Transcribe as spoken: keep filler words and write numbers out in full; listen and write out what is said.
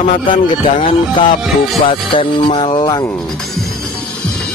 Kecamatan Gedangan, Kabupaten Malang.